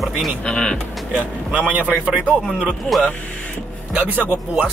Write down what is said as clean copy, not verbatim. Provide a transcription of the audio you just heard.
Seperti ini. Ya, namanya flavor itu menurut gua nggak bisa gue puas.